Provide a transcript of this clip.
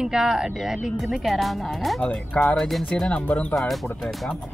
നിങ്ങൾക്ക് ആ ലിങ്കിൽ നിന്ന് കയറാവുന്നതാണ്. അതെ, കാർ ഏജൻസിയുടെ നമ്പറും താഴെ കൊടുത്തേക്കാം.